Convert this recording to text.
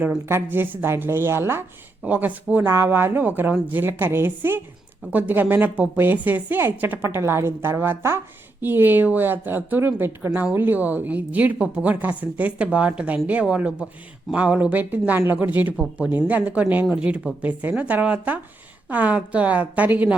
రెండు కట్ చేసి దాంట్లో వేయాల. ఒక స్పూన్ ఆవాలు, ఒక రౌండ్ జీలకర్ర వేసి కొద్దిగా మినపప్పు వేసేసి అవి చిటపటలాడిన తర్వాత ఈ తురుము పెట్టుకున్న ఉల్లి, ఈ జీడిపప్పు కూడా కాస్త వేస్తే బాగుంటుందండి. వాళ్ళు మా వాళ్ళు పెట్టిన దాంట్లో కూడా జీడిపప్పు ఉన్నింది, అందుకని నేను కూడా జీడిపప్పు వేసాను. తర్వాత తరిగిన.